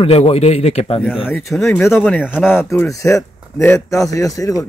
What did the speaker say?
되고 이렇게 봤는데. 야, 이 전용이 몇 화분이에요? 하나, 둘, 셋, 넷, 다섯, 여섯, 일곱.